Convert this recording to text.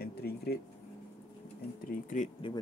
Entry grade daripada.